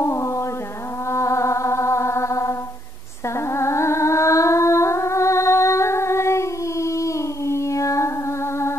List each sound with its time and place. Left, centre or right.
0.0 s music: left